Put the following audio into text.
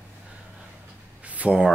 For